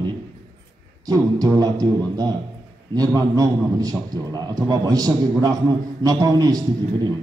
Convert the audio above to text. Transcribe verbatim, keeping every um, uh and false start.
के हुन्थ्यो होला त्यो भन्दा निर्माण नहुन पनि सक्थ्यो होला, अथवा भइसकेको राख्न नपाउने स्थिति पनि।